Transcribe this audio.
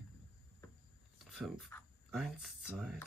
5, 1, 2,